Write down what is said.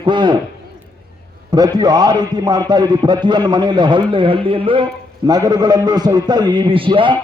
ಆ ರೀತಿ ಮಾಡ್ತಾ ಇದ್ದೀವಿ. ಪ್ರತಿಯೊಂದು ಮನೆಯಲ್ಲಿ, ಹಳ್ಳಿ ಹಳ್ಳಿಯಲ್ಲೂ ನಗರಗಳಲ್ಲೂ ಸಹಿತ ಈ ವಿಷಯ.